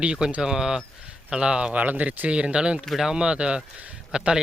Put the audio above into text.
கொஞ்சம் நல்லா வளர்ந்துருச்சு. இருந்தாலும் விடாமல் அதை கத்தாழை.